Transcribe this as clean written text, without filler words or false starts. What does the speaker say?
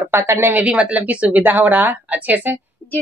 पकड़ने में भी मतलब की सुविधा हो रहा है अच्छे से।